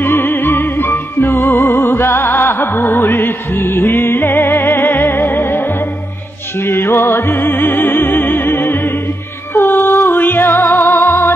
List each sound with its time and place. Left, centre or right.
0.0 s music: left
6.6 s music: left